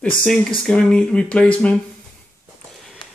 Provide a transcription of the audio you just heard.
The sink is going to need replacement.